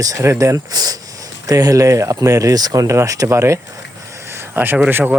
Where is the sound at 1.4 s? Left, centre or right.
Right.